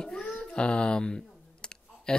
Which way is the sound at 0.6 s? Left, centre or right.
Left.